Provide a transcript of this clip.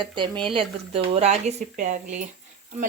ಮತ್ತು ಮೇಲೆ ಅದ್ರದ್ದು ರಾಗಿ ಸಿಪ್ಪೆ ಆಗಲಿ, ಆಮೇಲೆ.